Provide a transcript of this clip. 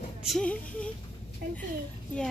Yeah.